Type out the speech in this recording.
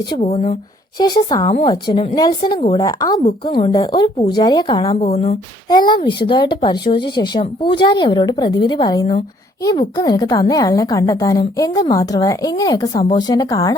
പോകുന്നു. ശേഷം സാമു അച്ഛനും നെൽസണും കൂടെ ആ ബുക്കും കൊണ്ട് ഒരു പൂജാരിയെ കാണാൻ പോകുന്നു. എല്ലാം വിശദമായിട്ട് പരിശോധിച്ച ശേഷം പൂജാരി അവരോട് പ്രതിവിധി പറയുന്നു. ഈ ബുക്ക് നിനക്ക് തന്നയാളിനെ കണ്ടെത്താനും എങ്കിൽ മാത്രമേ ഇങ്ങനെയൊക്കെ സംഭവിച്ചതിന്റെ കാരണം